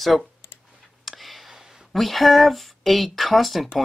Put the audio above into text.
So we have a constant point.